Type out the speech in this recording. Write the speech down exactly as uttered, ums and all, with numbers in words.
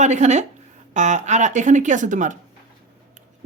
এখানে আর এখানে কি আছে তোমার?